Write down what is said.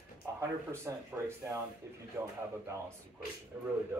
100% breaks down if you don't have a balanced equation. It really does.